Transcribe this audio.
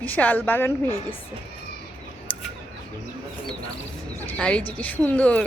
বিশাল বাগান হয়ে গেছে। আর এই যে কি সুন্দর।